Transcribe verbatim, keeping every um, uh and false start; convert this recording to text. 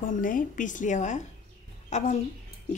हमने पीस लिया हुआ है। अब हम।